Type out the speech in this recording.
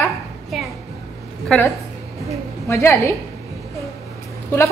खरंच मजा आली तुला?